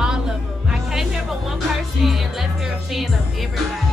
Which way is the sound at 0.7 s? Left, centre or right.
Centre.